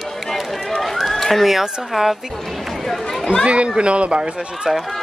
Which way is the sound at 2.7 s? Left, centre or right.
Centre.